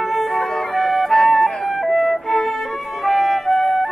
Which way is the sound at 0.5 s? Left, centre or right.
Centre.